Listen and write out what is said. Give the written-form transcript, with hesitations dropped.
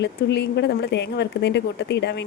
വെളുത്തുള്ളിയും കൂടെ നമ്മൾ തേങ്ങ വറുക്കുന്നതിന്റെ കൂട്ടത്തിൽ ഇടാൻ വേണ്ടി.